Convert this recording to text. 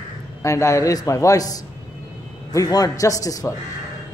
And I raise my voice. We want justice for.